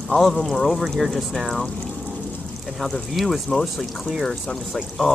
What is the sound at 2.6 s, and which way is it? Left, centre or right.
Speech, centre.